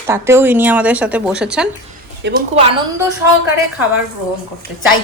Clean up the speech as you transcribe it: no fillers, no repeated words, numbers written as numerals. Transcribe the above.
তাতেও ইনি আমাদের সাথে বসেছেন এবং খুব আনন্দ সহকারে খাবার গ্রহণ করতে চাই।